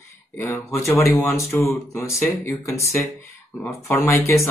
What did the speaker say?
Whichever you want to say, you can say. For my case,